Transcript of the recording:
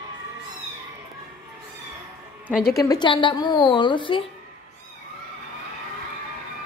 Ngajakin bercanda mulu sih.